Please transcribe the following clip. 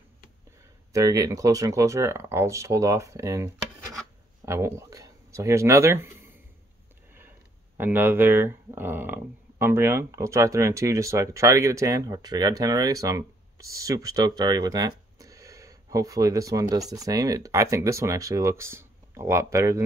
They're getting closer and closer. I'll just hold off and I won't look. So here's another Umbreon. We'll try 3 and 2 just so I could try to get a 10, or I got a 10 already, so I'm super stoked already with that. Hopefully this one does the same. I think this one actually looks a lot better than